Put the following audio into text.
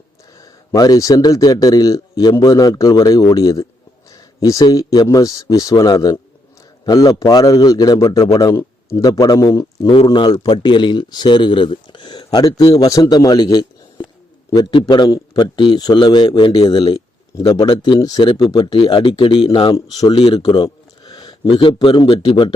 Madurai central தியேட்டரில் 80 நாட்கள் வரை ஓடியது. இசை MS Viswanathan. நல்ல பாடல்கள் இடம்பெற்ற படம். இந்த படமும் 100 நாள் பட்டியலில் சேருகிறது. அடுத்து வசந்த மாளிகை. வெற்றி படம் பற்றி சொல்லவே வேண்டியதில்லை. இந்த படத்தின் சிறப்பு பற்றி அடிக்கடி நாம் சொல்லியிருக்கிறோம். மிக பெரும் வெற்றி பெற்ற.